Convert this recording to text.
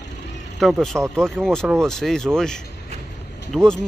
Então, pessoal, tô aqui pra mostrar pra vocês hoje duas